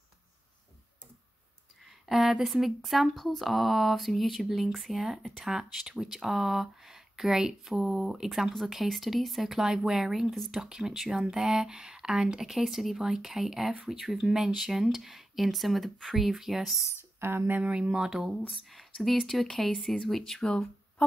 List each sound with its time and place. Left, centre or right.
1.9 s a sound: centre
2.4 s speech: centre
9.5 s speech: centre
17.2 s speech: right
17.5 s speech: right
17.9 s speech: centre
18.5 s speech: centre